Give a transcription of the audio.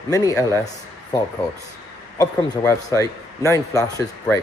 Mini LS fault codes. Up comes our website, 9 flashes, brake.